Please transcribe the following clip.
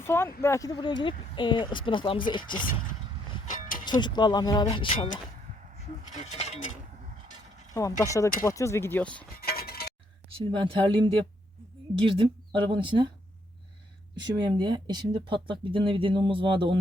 Falan belki de buraya gelip ıspanaklarımızı ekeceğiz. Çocuklarla beraber inşallah. Tamam, taşları da kapatıyoruz ve gidiyoruz. Şimdi ben terliyim diye girdim arabanın içine. Üşümeyeyim diye. Eşim de patlak bir tane vidanımız vardı, onu.